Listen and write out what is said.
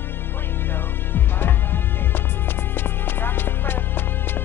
Please go to 558. Dr. Francis.